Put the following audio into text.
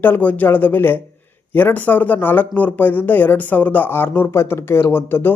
ಗೊಂಜಾಳದ ಬೆಲೆ 2400 ರೂಪಾಯಿದಿಂದ 2600 ರೂಪಾಯಿ ತನಕ ಇರುವಂಥದ್ದು.